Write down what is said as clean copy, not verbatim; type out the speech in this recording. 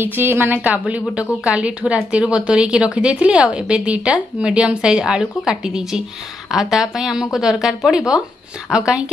ମାନେ କାବୁଲି ବୁଟକୁ କାଲିଠୁ ରାତିରୁ ବତୁରେଇକି ରଖିଦେଇଥିଲି, ଆଉ ଏବେ 2ଟା ମିଡ଼ିୟମ୍ ସାଇଜ୍ ଆଳୁକୁ କାଟି ଦେଇଛି। ଆଉ ତା ପାଇଁ ଆମକୁ ଦରକାର ପଡ଼ିବ, ଆଉ କାହିଁକି।